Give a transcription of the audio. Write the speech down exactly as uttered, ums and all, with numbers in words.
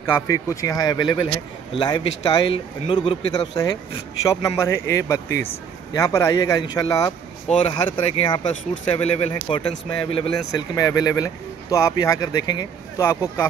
काफ़ी कुछ यहाँ अवेलेबल है। लाइफ स्टाइल नूर ग्रुप की तरफ से है। शॉप नंबर है ए बत्तीस। यहाँ पर आइएगा इंशाल्लाह आप, और हर तरह के यहाँ पर सूट्स अवेलेबल हैं, कॉटन्स में अवेलेबल हैं, सिल्क में अवेलेबल हैं। तो आप यहाँ कर देखेंगे तो आपको काफ़ी।